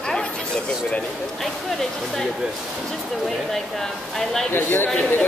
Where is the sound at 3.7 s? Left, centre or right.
Centre.